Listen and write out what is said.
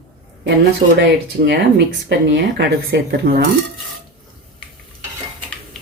எண்ணெய் சூடாயிடுச்சுங்க. மிக்ஸ் பண்ணி கடுகு சேர்த்துடலாம்.